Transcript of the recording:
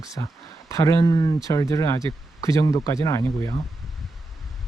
다른 절들은 아직 그 정도까지는 아니고요.